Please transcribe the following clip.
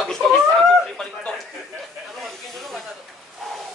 Bagus, bagus. Ini paling top.